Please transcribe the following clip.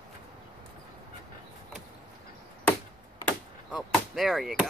Oh, there you go.